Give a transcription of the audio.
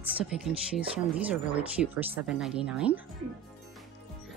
To pick and choose from. These are really cute for $7.99.